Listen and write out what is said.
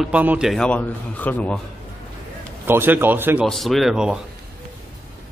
帮忙点一下吧，喝什么？先搞10杯再说吧。